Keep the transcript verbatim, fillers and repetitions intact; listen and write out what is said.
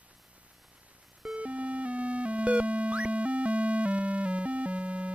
(no speech)